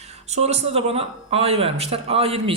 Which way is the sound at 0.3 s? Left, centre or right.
Right.